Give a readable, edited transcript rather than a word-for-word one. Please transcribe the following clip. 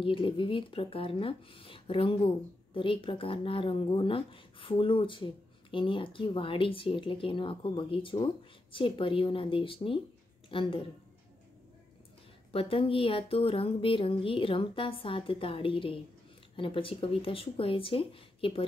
એટલે વિવિધ પ્રકારના રંગો, દરેક પ્રકારના રંગોના ફૂલો છે. એની આખી વાડી છે, એટલે કે એનો આખો બગીચો છે પરીઓના દેશની અંદર. પતંગિયા તો રંગબેરંગી રમતા સાત તાળી રે. અને પછી કવિતા શું કહે છે કે